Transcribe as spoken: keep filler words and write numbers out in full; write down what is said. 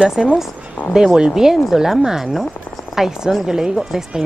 Lo hacemos devolviendo la mano, ahí es donde yo le digo despeinar.